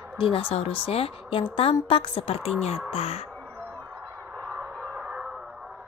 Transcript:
Dinosaurusnya yang tampak seperti nyata.